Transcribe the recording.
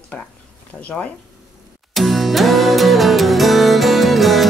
Prato, tá joia?